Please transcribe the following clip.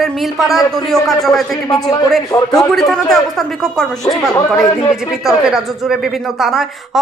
মিলপাড়ার দলীয় কার্যালয় থেকে মিছিল করে ধূপগুড়ি থানাতে অবস্থান বিক্ষোভ কর্মসূচি পালন করে। এদিন বিজেপির তরফে রাজ্য জুড়ে বিভিন্ন থানায়।